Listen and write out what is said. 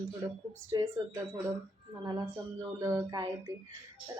थोडं खूप स्ट्रेस होतं, थोडं मनाला समजवलं काय ते. तर.